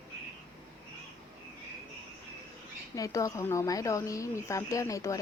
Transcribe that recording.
ในตัวของหน่อไม้ดองนี้มีความเปรี้ยวในตัว